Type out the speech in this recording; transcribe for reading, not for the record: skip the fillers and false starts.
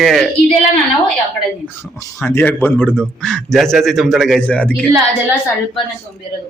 ಇದೆಲ್ಲ ನಾನು ಯಾವ ಕಡೆ ನೀನು? ಅದ್ಯಾಕೆ ಬಂದ್ಬಿಡುದು? ಜಾಸ್ತಿ ಜಾಸ್ತಿ ತುಂಬ್ತಾಳೆ ಗೈಸ್, ಅದಕ್ಕೆ. ಇಲ್ಲ, ಅದೆಲ್ಲ ಸ್ವಲ್ಪನೇ ತುಂಬಿರೋದು.